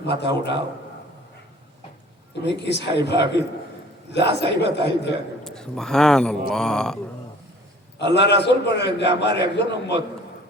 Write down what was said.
মাথা উঠাও, তুমি কি চাইবা? আমি যা চাইবা তাই দেয়া দেব। সুবহানাল্লাহ। আল্লাহ রাসূল বলেন যে আমার একজন উম্মত।